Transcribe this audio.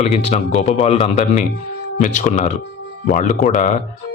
తొలగించిన గోపబాలురందరినీ మెచ్చుకున్నారు. వాళ్ళు కూడా.